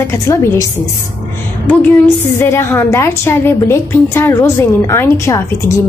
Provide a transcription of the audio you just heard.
Katılabilirsiniz. Bugün sizlere Hande Erçel ve Blackpink'ten Rose'nin aynı kıyafeti giyme.